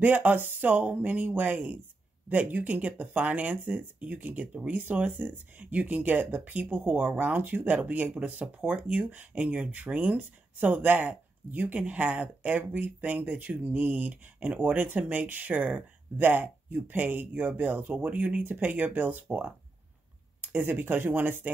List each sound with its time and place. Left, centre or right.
0.0 s speech: right
20.4 s a sound: right
20.8 s speech: right